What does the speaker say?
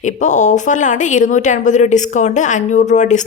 ഇപ്പോൾ ഓഫറിലാണ് 250 രൂപ ഡിസ്കൗണ്ട്, 500 രൂപ.